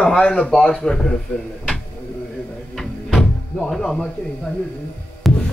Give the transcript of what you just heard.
Hide in the box, but I couldn't fit in it. No, I know, I'm not kidding. It's not here, dude.